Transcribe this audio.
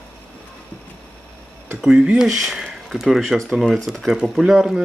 Такую вещь, которая сейчас становится такая популярная.